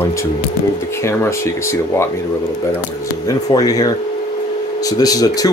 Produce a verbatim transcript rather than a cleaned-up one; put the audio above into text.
Going to move the camera so you can see the wattmeter a little better. I'm going to zoom in for you here. So this is a two.